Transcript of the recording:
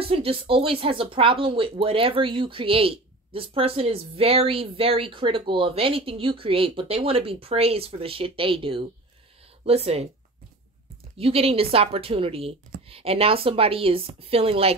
Person just always has a problem with whatever you create. This person is very, very critical of anything you create, but they want to be praised for the shit they do. Listen, you getting this opportunity, and now somebody is feeling like